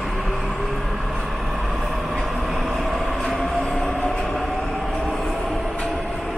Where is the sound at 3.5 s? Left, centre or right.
Centre.